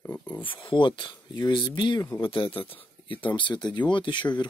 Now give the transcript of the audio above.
Вход USB вот этот, и там светодиод еще вверху.